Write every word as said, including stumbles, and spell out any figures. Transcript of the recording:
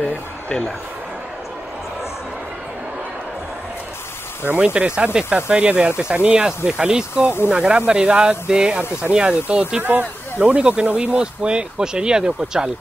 De tela. Bueno, muy interesante esta feria de artesanías de Jalisco, una gran variedad de artesanía de todo tipo. Lo único que no vimos fue joyería de Ocochal.